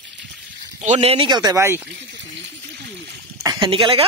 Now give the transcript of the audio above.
वो नहीं निकलते भाई। निकलेगा।